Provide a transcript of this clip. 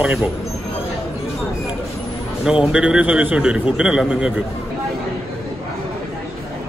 ഉറങ്ങിപ്പോകും. പിന്നെ home delivery service വേണ്ടി വരും, ഫുഡിനല്ല നിങ്ങൾക്ക്.